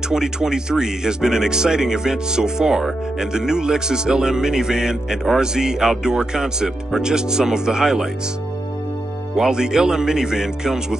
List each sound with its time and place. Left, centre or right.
0.1 s speech: centre
9.4 s speech: centre